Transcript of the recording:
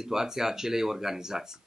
Situația acelei organizații.